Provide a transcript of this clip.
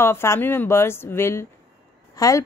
Our family members will help.